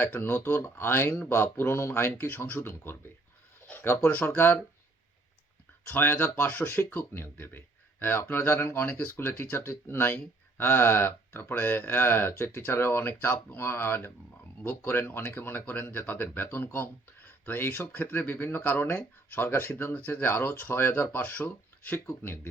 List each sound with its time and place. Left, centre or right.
0.0 s speech: left
2.1 s speech: left
3.7 s a sound: left
4.1 s speech: left
4.4 s speech: left
5.9 s speech: left
8.8 s speech: left
9.4 s speech: left
15.1 s speech: left
15.4 s speech: left